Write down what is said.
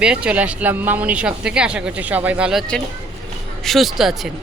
চলে আসলাম মামুনি শপ থেকে। আশা করছি সবাই ভালো আছেন, সুস্থ আছেন।